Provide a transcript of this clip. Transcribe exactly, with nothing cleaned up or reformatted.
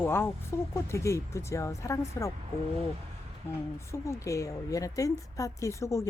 아우, 수국꽃 되게 이쁘죠. 사랑스럽고 어, 수국이에요. 얘는 댄스 파티 수국.